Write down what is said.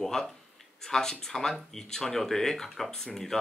도합 44만 2천여 대에 가깝습니다.